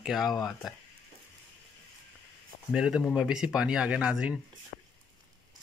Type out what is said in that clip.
क्या बात है, मेरे तो मुंह में अभी सी पानी आ गया नाजरीन।